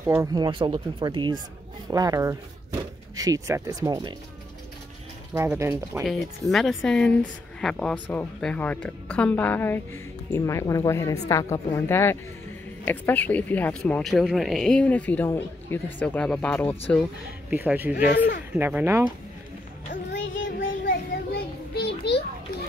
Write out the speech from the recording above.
For more so looking for these flatter sheets at this moment rather than the blankets. Medicines have also been hard to come by. You might want to go ahead and stock up on that, especially if you have small children. And even if you don't, you can still grab a bottle of two because you just never know.